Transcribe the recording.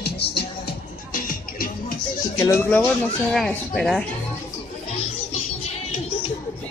Y que los globos no se hagan esperar.